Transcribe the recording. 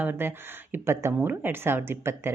2023, 2022.